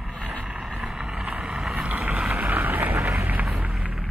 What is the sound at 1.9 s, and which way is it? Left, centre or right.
Vehicle, right.